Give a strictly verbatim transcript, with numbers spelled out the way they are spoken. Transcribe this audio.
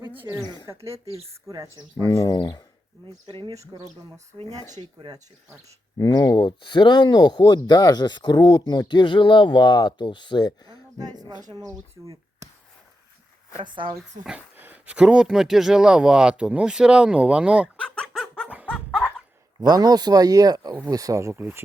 Робить е, котлети з курячим фаршем. Ну, Ми в перемішку робимо свинячий і курячий фарш. Ну от. Все равно, хоть даже скрутно, тяжеловато все. А ну дай зважимо оцю красавицю. Скрутно, тяжеловато. Ну, все равно воно, воно своє. Висажу ключі.